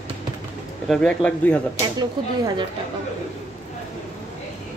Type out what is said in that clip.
এটা 1,02,000 টাকা। 1,02,000 টাকা।